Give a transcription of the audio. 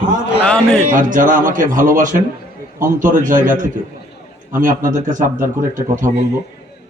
আমিন। আর যারা আমাকে ভালোবাসেন অন্তরের জায়গা থেকে, আমি আপনাদের কাছে আবদার করে একটা কথা বলবো।